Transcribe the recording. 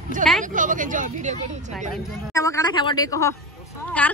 ହେଁ? ଖାଇବ, କାଣା ଖାଇବ ଟିକେ କହ। କାର।